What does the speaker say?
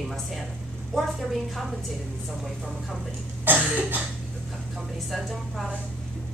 Masana, or if they're being compensated in some way from a company, meaning the company sent them a product,